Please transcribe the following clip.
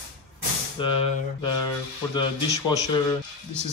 There, there, for the dishwasher. This is